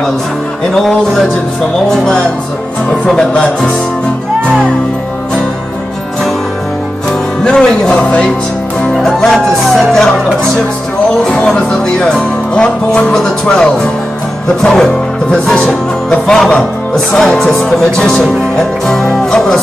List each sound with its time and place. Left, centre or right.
0.7 s speech: centre
7.4 s speech: centre
8.9 s speech: centre
16.1 s speech: centre
16.9 s speech: centre